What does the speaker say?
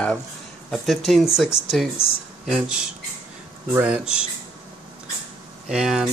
Have a 15/16 inch wrench and